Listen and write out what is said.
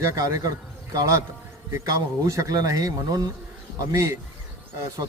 कार्यकाळात हे काम होऊ शकलं नाही, म्हणून आम्ही स्वतः.